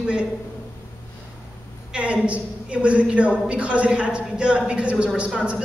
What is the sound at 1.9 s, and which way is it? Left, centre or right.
A woman's voice, centre.